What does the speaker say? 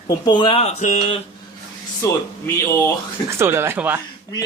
ผมปรุงแล้วคือ สูตรมีโอ สูตรอะไรวะ มี